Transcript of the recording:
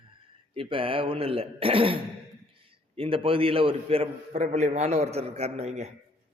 இப்போ ஒன்றும் இல்லை, இந்த பகுதியில் ஒரு பிரபலமான ஒருத்தர் இருக்காருன்னு வைங்க.